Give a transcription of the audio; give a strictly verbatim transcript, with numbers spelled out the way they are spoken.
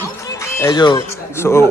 এই যে।